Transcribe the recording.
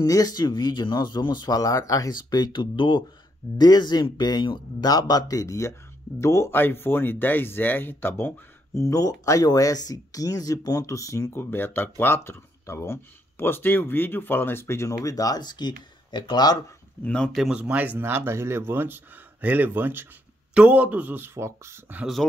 Neste vídeo nós vamos falar a respeito do desempenho da bateria do iPhone XR, tá bom? No iOS 15.5 Beta 4, tá bom? Postei o vídeo falando a respeito de novidades que, é claro, não temos mais nada relevante. Todos os focos, os